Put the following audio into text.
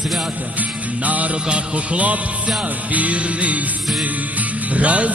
Свято, на руках у хлопця вірний син.